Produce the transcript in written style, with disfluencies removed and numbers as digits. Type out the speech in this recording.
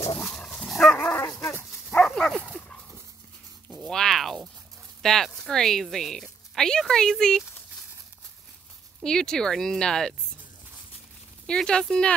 Wow. That's crazy. Are you crazy? You two are nuts. You're just nuts.